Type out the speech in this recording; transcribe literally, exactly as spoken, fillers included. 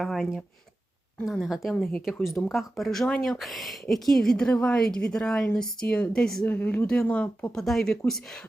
На негативних якихось думках, переживаннях, які відривають від реальності, десь людина попадає в якусь